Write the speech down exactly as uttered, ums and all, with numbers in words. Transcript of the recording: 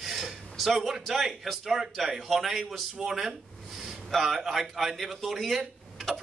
So what a day, historic day. Hone was sworn in. Uh, I, I never thought he had a